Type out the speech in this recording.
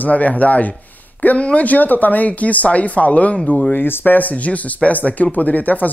Na verdade. Porque não adianta eu também aqui sair falando espécie disso, espécie daquilo, poderia até fazer.